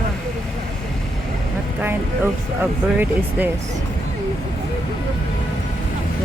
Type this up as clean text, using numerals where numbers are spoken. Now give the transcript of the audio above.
What kind of a bird is this?